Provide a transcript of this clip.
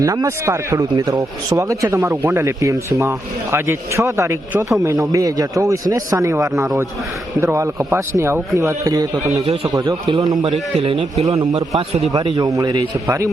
નમસ્કાર ખેડૂત મિત્રો, સ્વાગત છે તમારું ગોંડલ એપીએમસીમાં. આજે 6 તારીખ, ચોથો મહિનો 2024ને શનિવારના રોજ. મિત્રો, હાલ કપાસની આવકની વાત કરીએ તો તમે જોઈ શકો છો, પિલો નંબર 1થી લઈને પિલો નંબર 5 સુધી ભારી જોવા મળી રહી છે. ભારી.